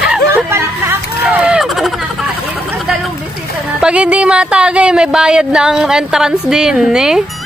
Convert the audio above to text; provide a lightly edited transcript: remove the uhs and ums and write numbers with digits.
Balik na ako. Nakain. Ang dalawang bisita na. Pag hindi matagay, may bayad na ang entrance din eh.